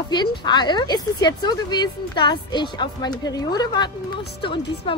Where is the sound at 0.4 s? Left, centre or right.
Centre.